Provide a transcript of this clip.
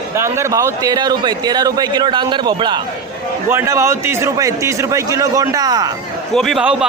डांगर भाव 13 रुपये, 13 रुपये किलो डांगर भोपळा. गोंडा भाव 30 रुपये, 30 रुपये किलो गोंडा. कोबी भाव.